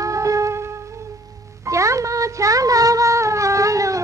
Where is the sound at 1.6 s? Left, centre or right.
Right.